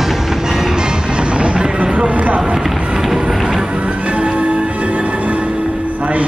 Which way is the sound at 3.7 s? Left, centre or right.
Right.